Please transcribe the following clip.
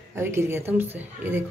अभी गिर गया था मुझसे, ये देखो।